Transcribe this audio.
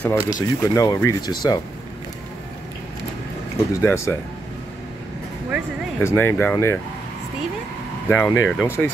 So you can know and read it yourself. What does that say? Where's his name? His name down there. Steven? Down there. Don't say.